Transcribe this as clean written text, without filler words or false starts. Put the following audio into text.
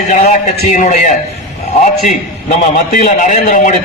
ஜனதா கட்சியினுடைய ஆட்சி நம்ம மத்தியில நரேந்திர மோடி.